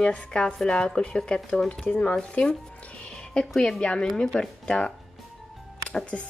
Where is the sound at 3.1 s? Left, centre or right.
Centre.